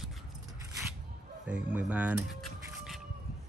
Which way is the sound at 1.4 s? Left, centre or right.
Centre.